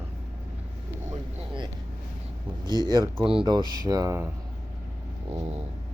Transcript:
Mag-i-aircon daw siya. Oh.